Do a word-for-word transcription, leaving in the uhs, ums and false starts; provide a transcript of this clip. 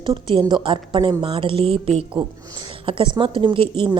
ಚತುರ್ಥಿಯಂದು ಅರ್ಪಣೆ ಮಾಡಲೇಬೇಕು. ಅಕಸ್ಮಾತ್ ನಿಮಗೆ ಈ.